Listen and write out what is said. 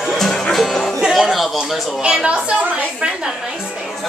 One of them. There's a lot. And also my friend on MySpace.